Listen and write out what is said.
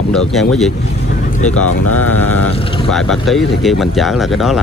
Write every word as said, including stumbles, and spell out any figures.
Được nha quý vị. Chứ còn nó vài ba ký thì kêu mình chở là cái đó là.